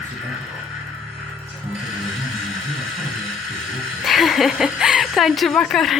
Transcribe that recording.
Tańczy makaron.